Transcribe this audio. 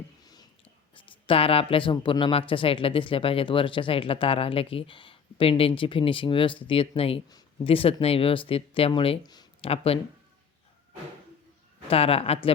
तारा आपल्या संपूर्ण मागच्या साईडला दिसल्या पाहिजेत. वरच्या साईडला तारा आल्या की पेंडेंटची फिनिशिंग व्यवस्थित येत नाही, दिसत नाही व्यवस्थित. त्यामुळे आपण तारा आतल्या.